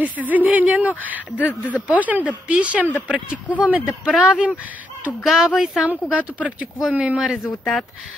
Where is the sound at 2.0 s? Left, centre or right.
Right.